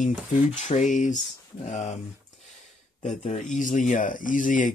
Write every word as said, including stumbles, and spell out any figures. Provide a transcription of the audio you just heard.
Food trays um, that they're easily, uh, easily.